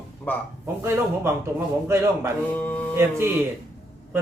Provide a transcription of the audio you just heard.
บ่ ผมเคยลงผมบอกตรงว่าผมเคยลงบัดนี้ FC